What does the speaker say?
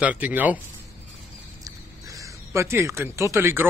Starting now. But yeah, you can totally grow.